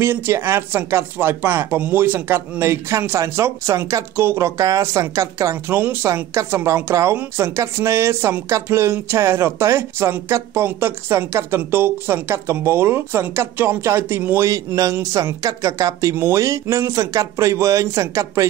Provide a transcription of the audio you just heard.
មានជាអាចសង្កាត់ស្វាយប៉ា6សង្កាត់នៃខណ្ឌសែនសុខសង្កាត់គោករកាសង្កាត់ក្រាំងធ្នង់សង្កាត់សំរោងក្រោមសង្កាត់ស្នេហ៍សង្កាត់ភ្លើងឆេះរទេះសង្កាត់ពងទឹកសង្កាត់កន្ទូកសង្កាត់កំបូលសង្កាត់ជាំចៅទី1និងសង្កាត់កកាបទី1និងសង្កាត់ព្រៃវែងសង្កាត់ព្រៃ។